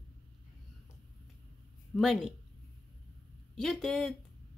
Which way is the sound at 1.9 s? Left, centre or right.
Centre.